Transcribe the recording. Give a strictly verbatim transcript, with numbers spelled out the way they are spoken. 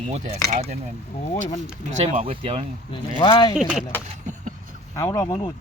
หมูแถขาวจังแม่น โอ้ยมัน ไม่ใช่หมอก๋วยเตี๋ยวนะ ว้ายนั่นแหละเอาลองมาดู